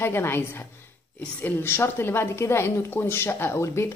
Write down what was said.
حاجة أنا عايزها. الشرط اللي بعد كده انه تكون الشقة أو البيت.